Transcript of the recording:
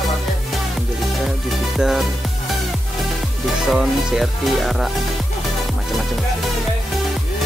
Angelica, Jupiter, Dixon, CRV, Ara, macam-macam.